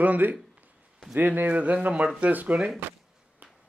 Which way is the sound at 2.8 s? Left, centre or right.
Right.